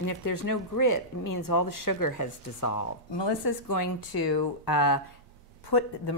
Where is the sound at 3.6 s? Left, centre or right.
Left.